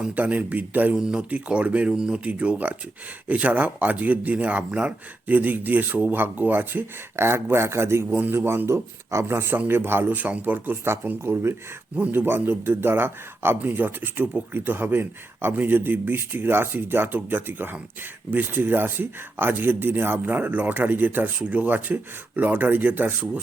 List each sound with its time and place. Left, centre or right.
0.1 s speech: right
0.9 s speech: centre
1.3 s speech: right
1.9 s speech: centre
2.2 s speech: right
7.2 s speech: right
9.5 s speech: right
10.1 s speech: right
11.2 s speech: right
13.6 s speech: right